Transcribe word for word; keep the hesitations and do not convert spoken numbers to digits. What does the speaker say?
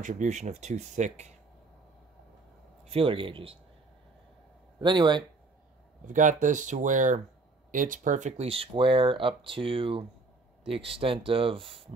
Contribution of two thick feeler gauges. But anyway, I've got this to where it's perfectly square up to the extent of